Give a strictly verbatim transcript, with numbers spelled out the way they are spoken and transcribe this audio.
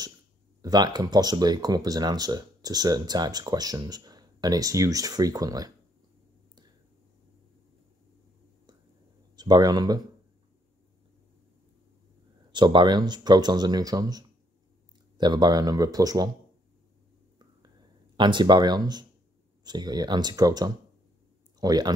That can possibly come up as an answer to certain types of questions, and it's used frequently. So baryon number. So baryons, protons and neutrons, they have a baryon number of plus one. Antibaryons, so you've got your antiproton or your